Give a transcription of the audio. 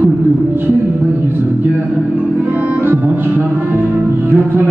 Kulgu kelmay yuzimga, quvonch ham yo'qolar.